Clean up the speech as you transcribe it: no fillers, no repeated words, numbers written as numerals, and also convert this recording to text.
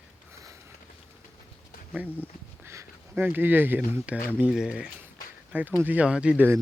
ไม่ที่จะเห็นแต่มีแต่ นักท่องเที่ยวนะที่เดิน